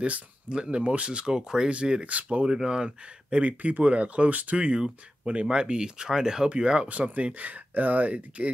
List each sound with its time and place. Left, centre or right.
0.0 s speech: right
2.4 s speech: centre; by 4.6 s right
4.6 s speech: right
6.9 s speech: right